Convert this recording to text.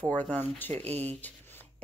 For them to eat.